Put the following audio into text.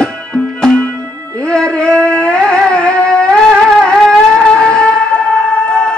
ए रे।